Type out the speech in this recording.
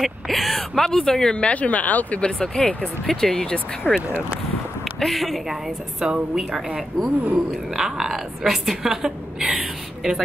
My boots don't even match with my outfit, but it's okay because the picture, you just cover them. Okay guys, so we are at Ooh and Ah's restaurant. And it's like